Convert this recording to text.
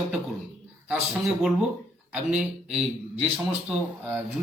করুন। তার সঙ্গে বলবো আপনি এই যে সমস্ত।